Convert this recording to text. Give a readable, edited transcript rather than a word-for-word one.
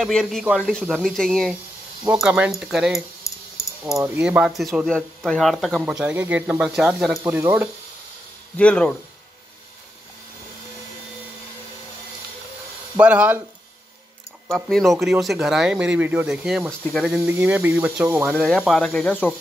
Beer की quality सुधरनी चाहिए, वो कमेंट करें। और ये बात सिसोदिया तिहाड़ तक हम पहुँचाएंगे। Gate number 4, Janakpuri road, jail road. बहरहाल अपनी नौकरियों से घर आएँ, मेरी वीडियो देखें, मस्ती करें ज़िंदगी में, बीवी बच्चों को घुमाने ले जाए, पार्क ले जाए।